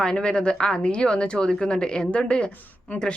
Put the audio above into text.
അനു വരുന്നത്. ആ നീയോ എന്ന് ചോദിക്കുന്നുണ്ട്. എന്തുണ്ട് കൃഷ്ണ?